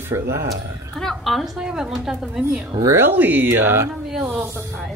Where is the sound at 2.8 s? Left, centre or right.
Right.